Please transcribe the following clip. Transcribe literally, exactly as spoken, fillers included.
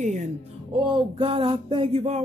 Oh God, I thank you for.